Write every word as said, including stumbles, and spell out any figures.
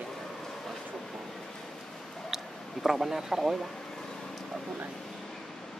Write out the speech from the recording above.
ប្រុសបណ្ណាថតអុយបង ខ្លួនឯង។